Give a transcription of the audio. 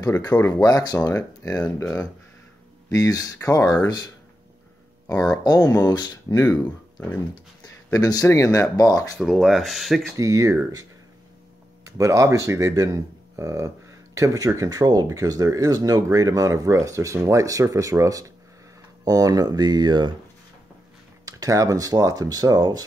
Put a coat of wax on it, and these cars are almost new. I mean, they've been sitting in that box for the last 60 years, but obviously they've been temperature controlled because there is no great amount of rust. There's some light surface rust on the tab and slot themselves.